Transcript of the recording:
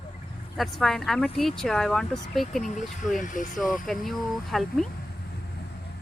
That's fine. I'm a teacher. I want to speak in English fluently. So can you help me?